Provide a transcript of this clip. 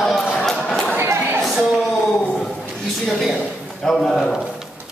So, Eastern European? No, not at all.